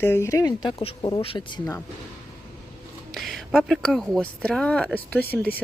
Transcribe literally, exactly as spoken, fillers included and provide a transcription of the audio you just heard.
дев'ять гривень, також хороша ціна. Паприка гостра сто сімдесят.